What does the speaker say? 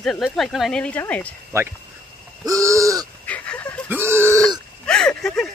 Did it look like when I nearly died? Like.